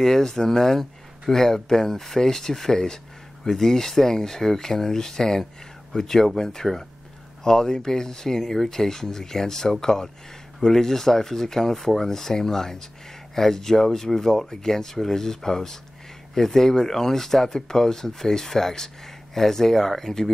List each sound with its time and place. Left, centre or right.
0.0 s speech: centre